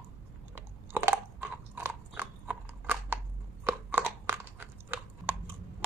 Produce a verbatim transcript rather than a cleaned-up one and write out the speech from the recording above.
(no speech)